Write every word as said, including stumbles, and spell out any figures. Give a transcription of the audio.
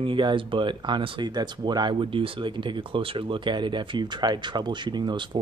You guys, but honestly, that's what I would do so they can take a closer look at it after you've tried troubleshooting those four.